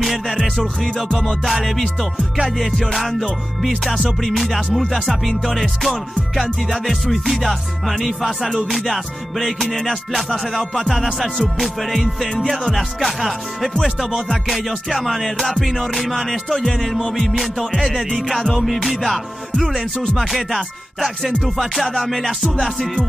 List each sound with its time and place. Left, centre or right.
0.0 s music: centre